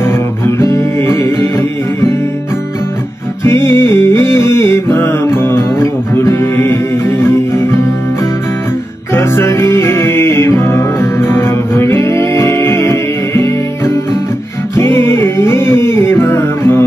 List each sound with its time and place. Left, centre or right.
0.0 s music: left
3.4 s music: left
9.1 s music: left